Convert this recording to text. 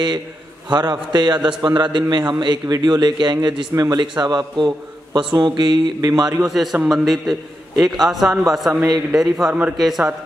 हर हफ्ते या 10-15 दिन में हम एक वीडियो लेके आएंगे जिसमें मलिक साहब आपको पशुओं की बीमारियों से संबंधित एक आसान भाषा में एक डेयरी फार्मर के साथ।